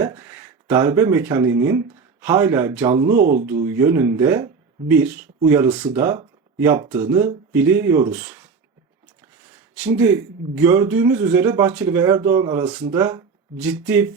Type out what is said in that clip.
Darbe mekaniğinin hala canlı olduğu yönünde bir uyarısı da yaptığını biliyoruz. Şimdi gördüğümüz üzere Bahçeli ve Erdoğan arasında ciddi